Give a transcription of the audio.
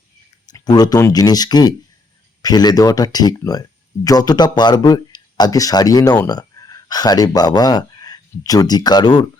পুরাতন জিনিসকে ফেলে দেওয়াটা ঠিক নয়, যতটা পারবে আগে সারিয়ে নাও না। আরে বাবা, যদি কারোর।